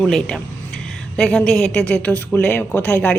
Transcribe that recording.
এইটা। তো এখান দিয়ে হেঁটে যেত স্কুলে, কোথায় গাড়ি।